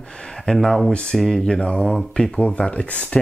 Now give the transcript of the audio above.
And now we see, you know, people that extend.